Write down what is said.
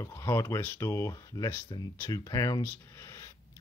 Hardware store, less than £2.